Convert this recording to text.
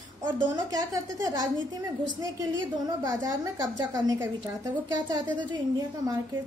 और दोनों क्या करते थे, राजनीति में घुसने के लिए दोनों बाजार में कब्जा करने का विचार था। वो क्या चाहते थे, जो इंडिया का मार्केट।